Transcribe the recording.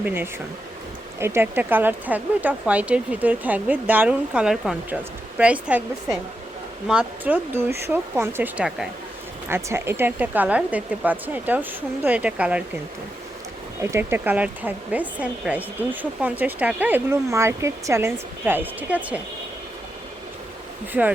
Combination. এটা একটা colour থাকবে, এটা হোয়াইটের ভিতরে থাকবে, দারুণ colour contrast. Price থাকবে সেম, মাত্র 250 টাকায়। আচ্ছা, এটা একটা কালার দেখতে পাচ্ছেন, এটাও সুন্দর এটা কালার কিন্তু। এটা একটা কালার থাকবে, সেম প্রাইস 250 টাকা। এগুলো market challenge price, ঠিক আছে?